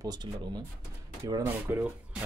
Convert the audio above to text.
പോസ്റ്റുള്ള room. ഇവിടെ നമുക്കൊരു